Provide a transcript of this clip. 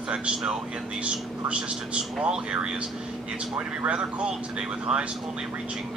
Affect snow in the persistent squall areas. It's going to be rather cold today with highs only reaching